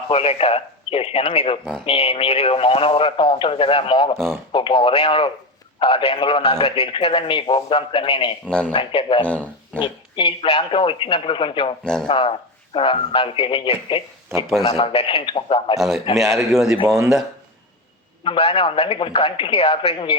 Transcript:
పోలేక చేశాను. మీరు మౌనవ్రతం ఉంటది కదా, ఉదయంలో ఆ టైంలో నాకు తెలుసు కదండి మీ ప్రోగ్రామ్స్ అన్ని. అంచేత ఈ ప్రాంతం వచ్చినప్పుడు కొంచెం నాకు తెలియజేస్తే తప్పనిసరి. దర్శించుకుంటాం. మరి మీ ఆరోగ్యం అది బాగుందా? బాగానే ఉందండి. ఇప్పుడు కంటికి ఆపరేషన్.